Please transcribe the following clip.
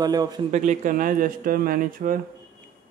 वाले ऑप्शन पे क्लिक करना है, जेस्टर मैनेजर।